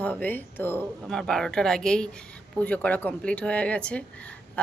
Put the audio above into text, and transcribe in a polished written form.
হবে। তো আমার 12টার আগেই পুজো করা কমপ্লিট হয়ে গেছে।